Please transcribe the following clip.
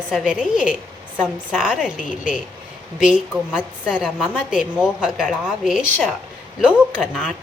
ರಸವೆರೆಯೇ ಸಂಸಾರ ಲೀಲೆ. ಬೇಕು ಮತ್ಸರ ಮಮತೆ ಮೋಹಗಳಾವೇಶ ಲೋಕನಾಟ.